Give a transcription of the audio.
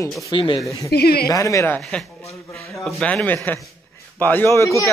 Female है। बहन मेरा है, बहन मेरा है। भाजी वो वेखो।